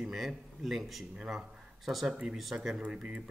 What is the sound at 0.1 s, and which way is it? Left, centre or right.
Speech, centre.